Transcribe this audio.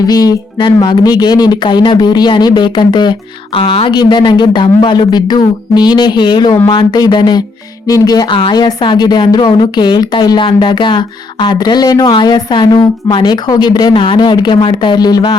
V, ನನ್ನ ಮಗನಿಗೆ ನಿನ್ ಕೈನ ಬಿರಿಯಾನಿ ಬೇಕಂತೆ. ಆಗಿಂದ ನಂಗೆ ದಂಬಾಲು ಬಿದ್ದು ನೀನೇ ಹೇಳು ಅಮ್ಮ ಅಂತ ಇದ್ದಾನೆ. ನಿನ್ಗೆ ಆಯಾಸ ಆಗಿದೆ ಅಂದ್ರು ಅವನು ಕೇಳ್ತಾ ಇಲ್ಲ ಅಂದಾಗ, ಅದ್ರಲ್ಲೇನು ಆಯಾಸನು, ಮನೆಗೆ ಹೋಗಿದ್ರೆ ನಾನೇ ಅಡ್ಗೆ ಮಾಡ್ತಾ ಇರ್ಲಿಲ್ವಾ?